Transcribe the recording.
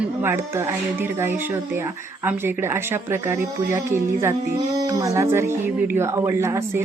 वाढतं, दीर्घायुष्य होते. आमच्या इकडे अशा प्रकारे पूजा केली जाते. तुम्हाला जर ही व्हिडिओ आवडला असेल.